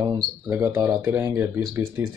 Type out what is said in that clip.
लगातार आते रहेंगे, 20-20 30।